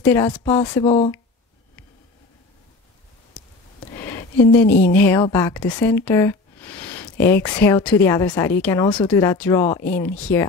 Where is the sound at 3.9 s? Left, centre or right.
Centre.